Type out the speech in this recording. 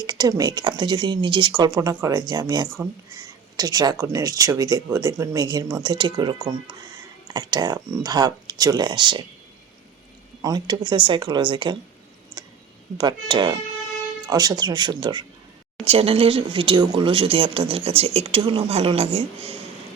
একটা মেঘ, আপনি যদি নিজে কল্পনা করেন যে আমি এখন একটা ড্রাগনের ছবি দেখব, দেখবেন মেঘের মধ্যে ঠিক ওরকম একটা ভাব চলে আসে। অনেকটা বোধহয় সাইকোলজিক্যাল, বাট অসাধারণ সুন্দর। চ্যানেলের ভিডিওগুলো যদি আপনাদের কাছে একটু হলেও ভালো লাগে,